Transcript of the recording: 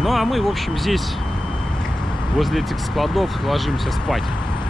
Ну а мы, в общем, здесь, возле этих складов, ложимся спать.